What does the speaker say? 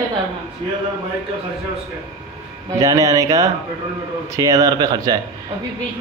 6000 bike का खर्चा उसका, जाने आने का पेट्रोल 6000 रुपये खर्चा है। अभी बीच।